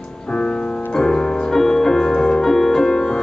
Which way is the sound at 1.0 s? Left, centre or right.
Centre.